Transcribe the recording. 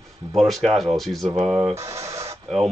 Butterscotch. Oh, she survived. El.